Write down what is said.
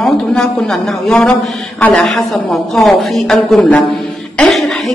هنا قلنا أنه يعرب على حسب موقعه في الجملة. آخر حاجة.